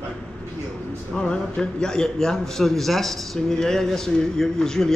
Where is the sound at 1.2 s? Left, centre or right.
Centre.